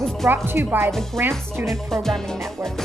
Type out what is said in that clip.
Was brought to you by the Grant Student Programming Network.